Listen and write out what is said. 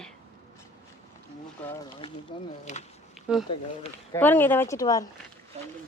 பாருங்க, இதை வச்சுட்டு வாரு.